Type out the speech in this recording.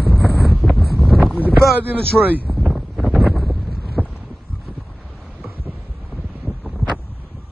There's a bird in a tree.